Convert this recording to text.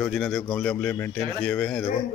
जी ने देखो गमले वमले मेंटेन किए हुए हैं। देखो।